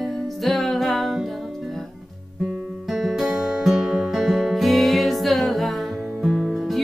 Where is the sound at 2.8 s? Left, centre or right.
Centre.